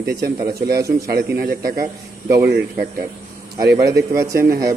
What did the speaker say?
নিতে চান তারা চলে আসুন, 3500 টাকা, double red factor. আর এবারে দেখতে পাচ্ছেন।